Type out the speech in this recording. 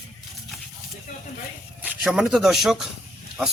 সম্মানিত দর্শক।